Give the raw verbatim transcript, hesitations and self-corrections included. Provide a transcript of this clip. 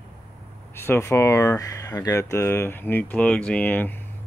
So far, I got the new plugs in.